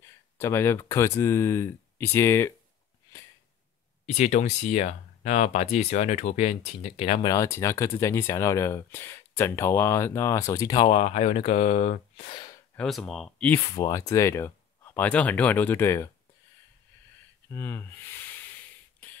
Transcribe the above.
专门在刻制一些东西啊。那把自己喜欢的图片请给他们，然后请他刻制在你想要的枕头啊、那手机套啊，还有什么衣服啊之类的，反正很多很多就对了。嗯。